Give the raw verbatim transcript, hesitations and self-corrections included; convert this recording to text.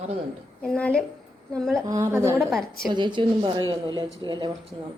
ആറ് തണ്ട്. എന്നാലും നമ്മൾ അതും കൂടെ പറിച്ചു. ചേച്ചിയൊന്നും പറയുമൊന്നുമില്ല, ഇച്ചിരി ഇല പറിച്ചു.